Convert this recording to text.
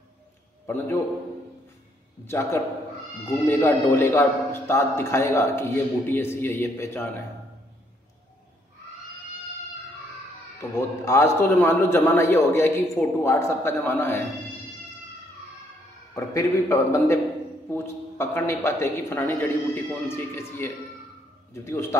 पर जो जाकर घूमेगा डोलेगा, उस्ताद दिखाएगा कि ये बूटी ऐसी है, ये पहचान है, तो बहुत। आज तो जो मान लो जमाना ये हो गया कि फोटो व्हाट्सएप का जमाना है, और फिर भी बंदे पूछ पकड़ नहीं पाते कि फलानी जड़ी बूटी कौन सी है, कैसी है, जबकि उस्ताद।